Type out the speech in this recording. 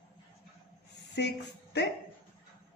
Sixth.